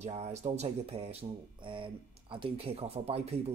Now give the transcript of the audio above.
Don't take it personal. I do kick off. I bite people.